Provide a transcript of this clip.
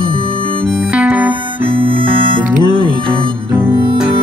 The world's undone.